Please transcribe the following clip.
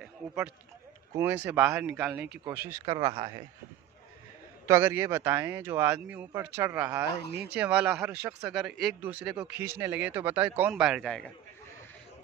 ऊपर कुएं से बाहर निकालने की कोशिश कर रहा है। तो अगर ये बताएं, जो आदमी ऊपर चढ़ रहा है, नीचे वाला हर शख्स अगर एक दूसरे को खींचने लगे तो बताएं कौन बाहर जाएगा?